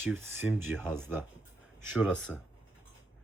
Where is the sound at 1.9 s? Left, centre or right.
Centre.